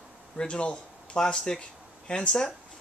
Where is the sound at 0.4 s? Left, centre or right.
Left.